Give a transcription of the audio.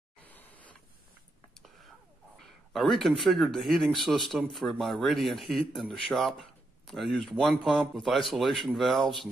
I reconfigured the heating system for my radiant heat in the shop. I used one pump with isolation valves and